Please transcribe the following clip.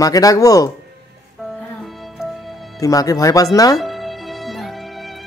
মাকে ডাকবো? তুই মাকে ভয় পাস না?